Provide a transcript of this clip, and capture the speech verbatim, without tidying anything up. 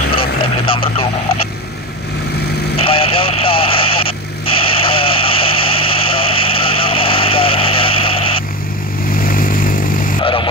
Exit number two. Via Delta.